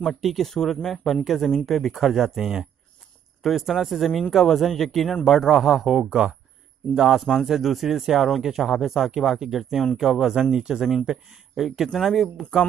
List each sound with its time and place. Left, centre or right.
0.0 s a man's voice: centre
6.0 s a man's voice: centre
11.9 s a man's voice: centre